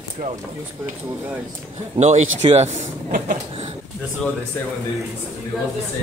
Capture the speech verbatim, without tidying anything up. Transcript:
You spiritual guys. No H Q F. This is what they say when they, they want to say.